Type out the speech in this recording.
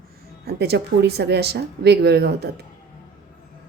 आणि त्याच्या फोडी सगळ्या अशा वेगवेगळ्या होतात.